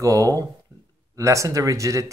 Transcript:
Go, lessen the rigidity.